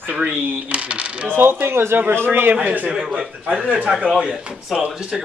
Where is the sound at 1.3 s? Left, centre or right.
Right.